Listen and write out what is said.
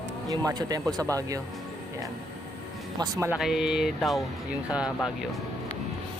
Yung Macho Temple sa Baguio. Ayan. Mas malaki daw yung sa Baguio.